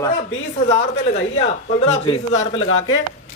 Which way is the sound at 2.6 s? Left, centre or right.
Left.